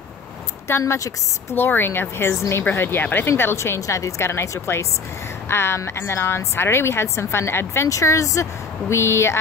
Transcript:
done much exploring of his neighborhood yet, but I think that'll change now that he's got a nicer place. And then on Saturday we had some fun adventures. We